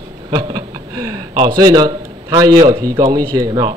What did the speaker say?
哦，所以呢，它也有提供一些有没有？